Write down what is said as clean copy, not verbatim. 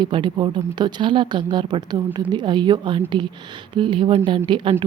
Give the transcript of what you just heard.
పడిపోవడంతో చాలా కంగారు పడుతూ ఉంటుంది. అయ్యో ఆంటీ, లేవండి ఆంటీ అంటూ.